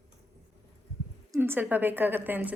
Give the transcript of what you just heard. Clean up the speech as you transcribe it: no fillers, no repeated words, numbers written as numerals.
ಇನ್ನು ಸ್ವಲ್ಪ ಬೇಕಾಗುತ್ತೆ ಅನ್ಸುತ್ತೆ.